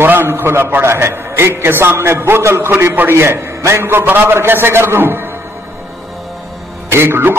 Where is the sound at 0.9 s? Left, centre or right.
Right.